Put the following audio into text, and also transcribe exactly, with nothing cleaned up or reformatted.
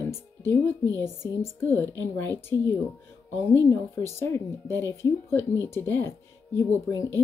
Do with me as seems good and right to you. Only know for certain that if you put me to death, you will bring